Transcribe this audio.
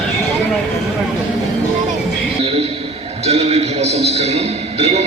ജലവിഭവ സംസ്കരണം, ദ്രവ.